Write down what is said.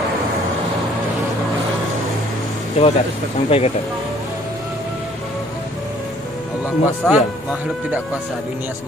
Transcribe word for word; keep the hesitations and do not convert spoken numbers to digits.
Coba Tat, sampai ke Tat. Allah kuasa, Ya. Makhluk tidak kuasa, dunia.